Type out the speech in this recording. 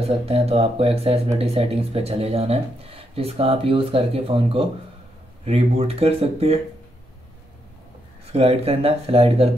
सकते हैं। तो आपको एक्सेसिबिलिटी सेटिंग्स पे चले जाना है, जिसका आप यूज़ करके फ़ोन को रीबूट कर सकते हैं। स्लाइड करना, स्लाइड करते।